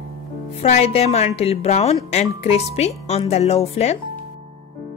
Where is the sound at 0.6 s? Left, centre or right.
Left.